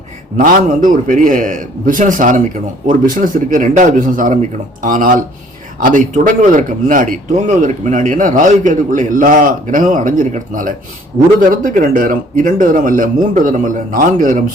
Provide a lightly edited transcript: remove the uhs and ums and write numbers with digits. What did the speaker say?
நான் வந்து ஒரு பெரிய பிஸ்னஸ் ஆரம்பிக்கணும், ஒரு பிஸ்னஸ் இருக்குது, ரெண்டாவது பிஸ்னஸ் ஆரம்பிக்கணும். ஆனால் அதை தொடங்குவதற்கு முன்னாடி, துவங்குவதற்கு முன்னாடி, ஏன்னா ராகு கேதுக்குள்ளே எல்லா கிரகமும் அடைஞ்சிருக்கிறதுனால ஒரு தரத்துக்கு ரெண்டு தரம், இரண்டு தரம் அல்ல, மூன்று தரம் அல்ல, நான்கு தரம்.